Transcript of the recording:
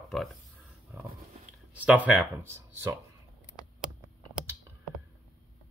But stuff happens. So.